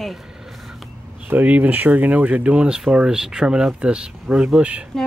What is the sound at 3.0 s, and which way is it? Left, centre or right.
Speech, centre.